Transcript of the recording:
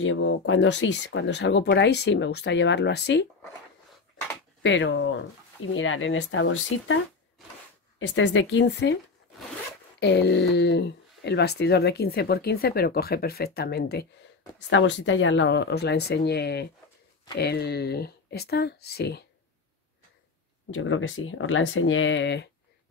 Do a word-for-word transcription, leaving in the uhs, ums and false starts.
Llevo, cuando sí, cuando salgo por ahí sí me gusta llevarlo así, pero, y mirar en esta bolsita, este es de quince, el, el bastidor de quince por quince, pero coge perfectamente. Esta bolsita ya la, os la enseñé el... ¿Esta? Sí. Yo creo que sí, os la enseñé.